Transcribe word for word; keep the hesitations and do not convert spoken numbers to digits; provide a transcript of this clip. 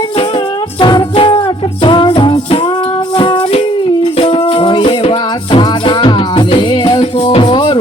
પ્રગટ પડસાવારી જો. એવા તારા રે.